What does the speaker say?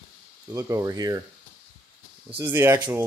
If you look over here, this is the actual